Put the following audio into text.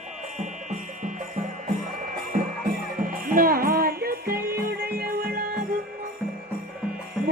നാല് കൈയുടയവളാകുന്നു.